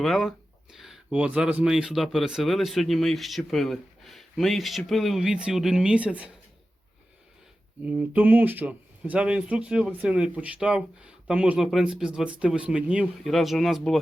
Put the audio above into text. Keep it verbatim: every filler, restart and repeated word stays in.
Вела. От, зараз ми їх сюди переселили, сьогодні ми їх щепили. Ми їх щепили у віці один місяць, М, тому що взяв я інструкцію вакцини, почитав, там можна, в принципі, з двадцяти восьми днів, і раз же у нас була